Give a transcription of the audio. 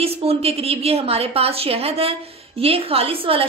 Spoon के करीब ये हमारे पास शहद है। ये खालिस वाला।